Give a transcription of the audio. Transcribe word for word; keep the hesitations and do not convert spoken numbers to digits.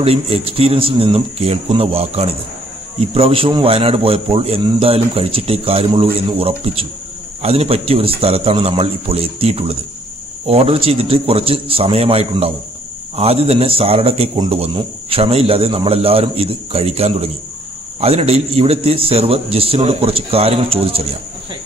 എക്സ്പീരിയൻസിൽ നിന്നും കേൾക്കുന്ന വാക്കാണിത്. ഇപ്രാവശ്യവും വയനാട് പോയപ്പോൾ എന്തായാലും കഴിച്ചിട്ടേ കാര്യമുള്ളൂ എന്ന് ഉറപ്പിച്ചു. അതിന് പറ്റിയ ഒരു സ്ഥലത്താണ് നമ്മൾ ഇപ്പോൾ എത്തിയിട്ടുള്ളത്. ഓർഡർ ചെയ്തിട്ട് കുറച്ച് സമയമായിട്ടുണ്ടാവും. ആദ്യം തന്നെ സാലഡൊക്കെ കൊണ്ടുവന്നു. ക്ഷമയില്ലാതെ നമ്മളെല്ലാവരും ഇത് കഴിക്കാൻ തുടങ്ങി. അതിനിടയിൽ ഇവിടുത്തെ സെർവർ ജസ്റ്റിനോട് കുറച്ച് കാര്യങ്ങൾ ചോദിച്ചറിയാം.